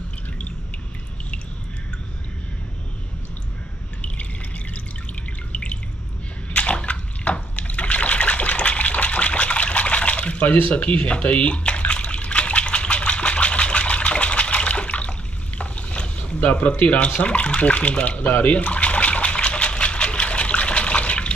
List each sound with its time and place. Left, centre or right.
5.5 s drip: left
6.5 s water: left
16.3 s speech: left
18.3 s water: left